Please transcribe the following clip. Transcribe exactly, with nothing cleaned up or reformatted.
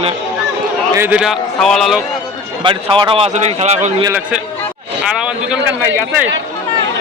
এই দুইটা ছাওয়ালা লোক, বাড়ির ছাওয়া টাওয়া আছে দেখি খেলা নিয়ে লাগছে। আর আমার দুজনকার নাই আছে।